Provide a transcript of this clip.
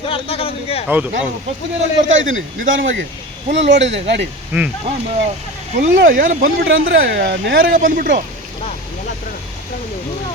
ಹೌದು. ನಾನು ಫಸ್ಟ್ ಗೇರಲ್ಲಿ ಬರ್ತಾ ಇದ್ದೀನಿ ನಿಧಾನವಾಗಿ. ಫುಲ್ ಲೋಡ್ ಇದೆ ಗಾಡಿ. ಫುಲ್ ಏನು ಬಂದ್ಬಿಟ್ರೆ ಅಂದ್ರೆ ನೇರಾಗ ಬಂದ್ಬಿಟ್ರು.